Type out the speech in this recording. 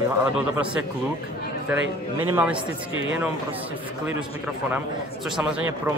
Ale byl to prostě kluk, který minimalisticky jenom prostě v klidu s mikrofonem, což samozřejmě pro